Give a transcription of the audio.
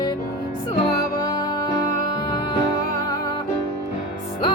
Слава!